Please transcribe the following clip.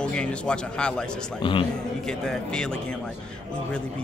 Whole game, just watching highlights, it's like, man, you get that feel again, like we really be.